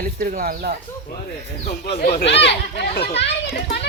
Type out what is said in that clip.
இழுத்துருக்கலாம்ல.